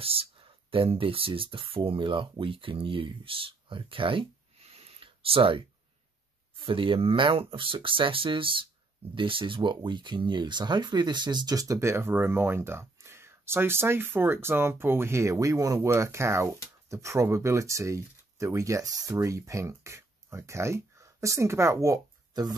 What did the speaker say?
Then this is the formula we can use, okay? So for the amount of successes, this is what we can use. So hopefully this is just a bit of a reminder. So say, for example, here, we want to work out the probability that we get 3 pink, okay? Let's think about what the